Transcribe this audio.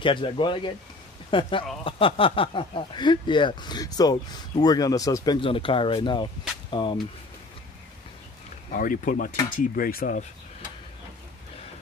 Catch that. Go on again. Yeah. So we're working on the suspension on the car right now. I already pulled my TT brakes off.